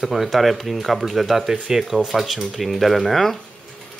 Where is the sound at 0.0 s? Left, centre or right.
Centre.